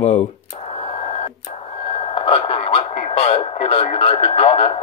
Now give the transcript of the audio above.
Okay, Whiskey 5, Kilo United Bravo.